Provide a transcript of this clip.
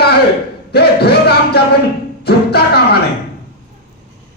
आहे, ते ध्वज आमच्याकडून झुकता कामा नये.